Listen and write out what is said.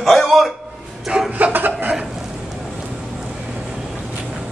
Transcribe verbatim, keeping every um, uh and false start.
I want it. John. All right.